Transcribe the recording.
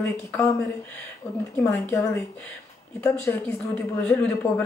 Великі камери, от не такі маленькі, а великі. І там ще якісь люди були, вже люди.